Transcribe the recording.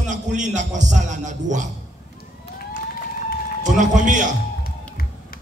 Tunakulinda kwa sala na dua. Tunakwambia.